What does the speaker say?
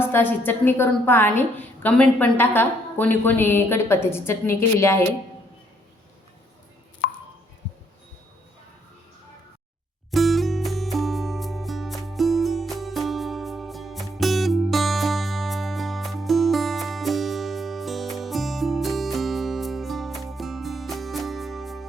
मस्त अशी चटणी करून पहा आणि कमेंट पण टाका कोणी कोणी कढीपत्त्याची चटणी केलेली आहे.